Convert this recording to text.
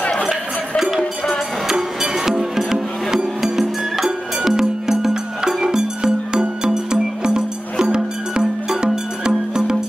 (no speech)